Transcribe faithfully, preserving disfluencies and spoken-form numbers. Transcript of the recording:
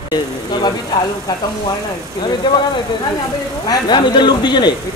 तो अभी चालू खत्म हुआ है ना इसके लिए। मैम, इथे बघा ना, इथे। मैम, इधर लुक दीजिए ना।